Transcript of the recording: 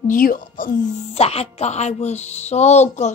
That guy was so close.